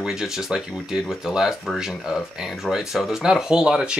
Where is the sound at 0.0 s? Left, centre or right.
Centre.